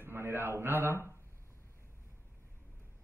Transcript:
Manera aunada.